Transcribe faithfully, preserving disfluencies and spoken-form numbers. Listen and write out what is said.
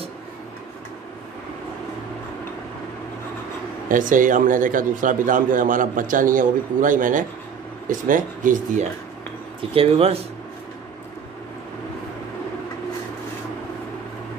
ऐसे ही हमने देखा दूसरा बादाम जो है हमारा बचा नहीं है, वो भी पूरा ही मैंने इसमें घिस दिया है। ठीक है व्यूअर्स।